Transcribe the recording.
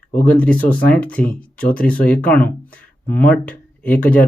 2960થી 3491, મઠ 1000.